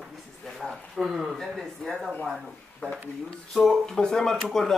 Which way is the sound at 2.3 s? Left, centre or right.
Centre.